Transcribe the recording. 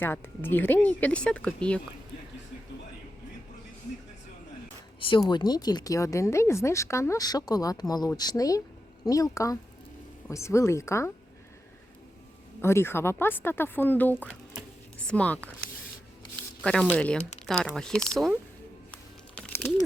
2 гривні 50 копійок. Сьогодні тільки один день знижка на шоколад молочний, мілка, ось велика, горіхова паста та фундук, смак карамелі та арахісу. І